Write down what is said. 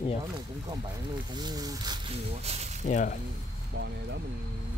Dạ. Này cũng có bạn nuôi cũng nhiều á. Dạ. Bò này đó mình.